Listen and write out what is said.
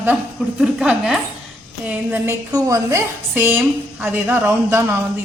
தான் கொடுத்துருக்காங்க. இந்த நெக்கும் வந்து சேம் அதே தான், ரவுண்ட் தான் நான் வந்து.